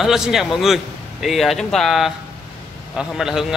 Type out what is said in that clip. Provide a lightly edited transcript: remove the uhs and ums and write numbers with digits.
Hello, xin chào mọi người. Thì chúng ta hôm nay là Hưng.